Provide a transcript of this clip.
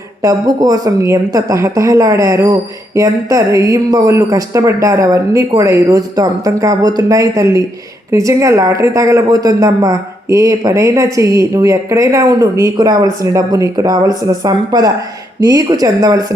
డబ్బు కోసం ఎంత తహతహలాడారో, ఎంత రెయ్యింబవళ్ళు కష్టపడ్డారో అవన్నీ కూడా ఈ రోజుతో అంతం కాబోతున్నాయి తల్లి. నిజంగా లాటరీ తగలబోతుందమ్మా. ఏ పనైనా చెయ్యి, నువ్వు ఎక్కడైనా ఉండు, నీకు రావాల్సిన డబ్బు, నీకు రావాల్సిన సంపద, నీకు చెందవలసిన.